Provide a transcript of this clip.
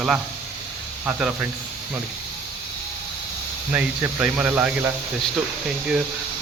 ಅಲ್ಲ, ಆ ಥರ ಫ್ರೆಂಡ್ಸ್. ನೋಡಿ, ಇನ್ನು ಈಚೆ ಪ್ರೈಮರ್ ಎಲ್ಲ ಆಗಿಲ್ಲ, ಜಸ್ಟು ಇಂಟೀರಿಯರ್.